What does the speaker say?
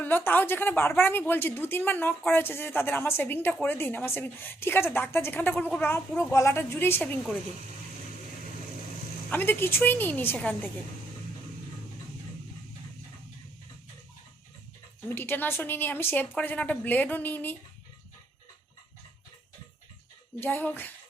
তাও যেখানে বারবার আমি বলছি, দু তিনবার নক করা হয়েছে যে তাদের আমার সেভিংটা করে দিন, আমার সেভিং ঠিক আছে, ডাক্তার যেখানটা করবো করবো, আমার পুরো গলাটা জুড়েই সেভিং করে দিন। আমি তো কিছুই নিইনি সেখান থেকে, আমি টিটেনাসও নিইনি, আমি সেভ করার জন্য একটা ব্লেডও নিইনি। যাই হোক।